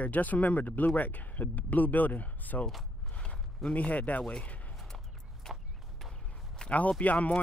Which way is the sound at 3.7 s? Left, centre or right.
Left.